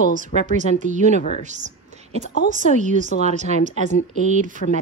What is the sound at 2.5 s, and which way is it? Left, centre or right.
A woman's voice, right.